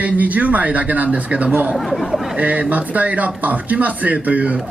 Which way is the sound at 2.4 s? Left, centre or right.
Right.